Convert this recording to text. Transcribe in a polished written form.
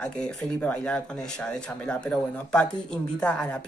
A que Felipe bailara con ella de chambelán. Pero bueno, Patty invita a la